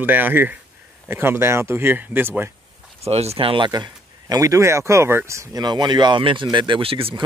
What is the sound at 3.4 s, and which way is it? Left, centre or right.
Speech, right.